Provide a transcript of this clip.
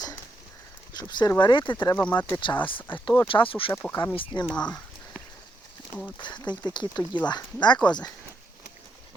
Щоб сир варити, треба мати час. А того часу ще поки місць нема. От, та й такі то діла. Да, кози?